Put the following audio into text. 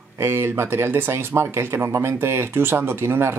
El material de SainSmart, que es el que normalmente estoy usando, tiene una